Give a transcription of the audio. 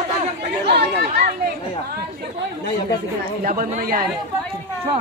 Sige na, ilaban mo na yan.